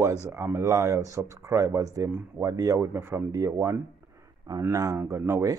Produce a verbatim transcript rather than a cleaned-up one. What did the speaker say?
Was I'm loyal subscribers them what they are with me from day one and now go nowhere.